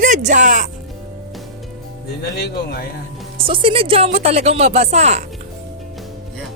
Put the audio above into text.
Sinadya. Dinaligo nga yan. So sinadya mo talagang mabasa. Yeah.